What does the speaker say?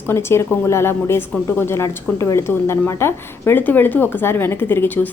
చీర కొంగులు అలా ముడేసుకుంటూ కొంచెం నడుచుకుంటూ వెళుతూ ఉందన్నమాట. వెళుతూ వెళుతూ ఒకసారి వెనక్కి తిరిగి చూసి.